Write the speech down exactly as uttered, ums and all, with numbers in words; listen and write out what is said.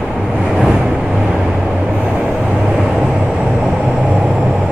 (no speech)